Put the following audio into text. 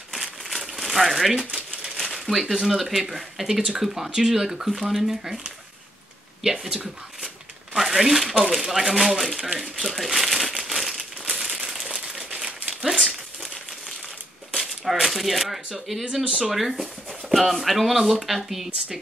Alright, ready? Wait, there's another paper. I think it's a coupon. It's usually like a coupon in there, right? Yeah, it's a coupon. Alright, ready? Oh wait, like I'm all like, alright, so hey. What? Alright, so yeah, alright, so it is in a sorter. I don't want to look at the stick.